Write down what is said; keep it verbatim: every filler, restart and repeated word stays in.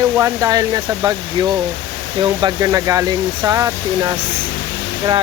Taiwan dahil nga sa bagyo. Yung bagyo na galing sa Pinas. Grabe.